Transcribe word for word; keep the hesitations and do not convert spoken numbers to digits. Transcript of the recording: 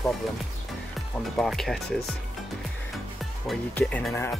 Problem on the Barchettas, where you get in and out of